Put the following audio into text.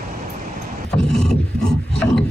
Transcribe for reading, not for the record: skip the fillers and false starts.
(no speech)